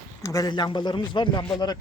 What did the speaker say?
Böyle lambalarımız var. Lambalara.